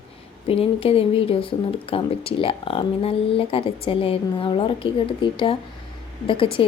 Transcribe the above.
പിന്നെ എനിക്കധികം വീഡിയോസൊന്നും എടുക്കാൻ പറ്റിയില്ല. ആമി നല്ല കരച്ചിലായിരുന്നു. അവൾ ഉറക്കി കിടത്തിയിട്ടാ ഇതൊക്കെ.